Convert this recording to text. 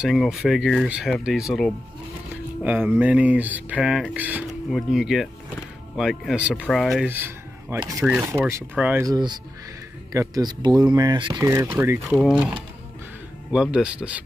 Single figures have these little minis packs. Wouldn't you get like a surprise, like 3 or 4 surprises? Got this blue mask here, pretty cool. Love this.